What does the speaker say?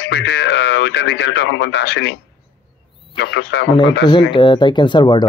পেটে ওইটার রেজাল্ট এখন পর্যন্ত আসেনি। ডক্টর স্যার মানে প্রেজেন্ট তাই ক্যান্সার ওয়ার্ড।